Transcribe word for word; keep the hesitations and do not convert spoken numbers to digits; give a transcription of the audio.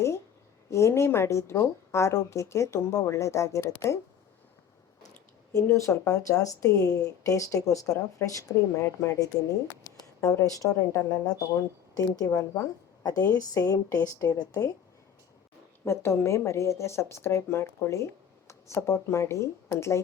ಏನೇ ಮಾಡಿದರೂ ಆರೋಗ್ಯಕ್ಕೆ ತುಂಬ ಒಳ್ಳೆಯದಾಗಿರುತ್ತೆ. ಇನ್ನೂ ಸ್ವಲ್ಪ ಜಾಸ್ತಿ ಟೇಸ್ಟಿಗೋಸ್ಕರ fresh cream add ಮಾಡಿದ್ದೀನಿ. ನಾವು ರೆಸ್ಟೋರೆಂಟಲ್ಲೆಲ್ಲ ತೊಗೊಂಡು ತಿಂತೀವಲ್ವ, ಅದೇ ಸೇಮ್ ಟೇಸ್ಟ್ ಇರುತ್ತೆ. ಮತ್ತೊಮ್ಮೆ ಮರೆಯದೆ ಸಬ್ಸ್ಕ್ರೈಬ್ ಮಾಡ್ಕೊಳ್ಳಿ, ಸಪೋರ್ಟ್ ಮಾಡಿ, ಒಂದು ಲೈಕ್.